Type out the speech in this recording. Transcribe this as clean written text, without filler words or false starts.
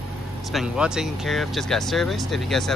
It's been well taken care of, just got serviced. If you guys have